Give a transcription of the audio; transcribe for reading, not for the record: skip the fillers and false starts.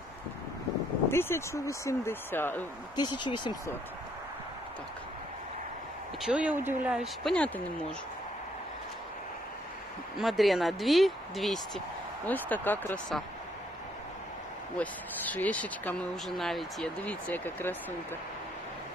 1080, 1800. Так. І чого я удивляюсь? Поняти не можу. Мадрена 2200. Ось така краса. Ось, з шишечками вже навіть є. Дивіться, яка красунька.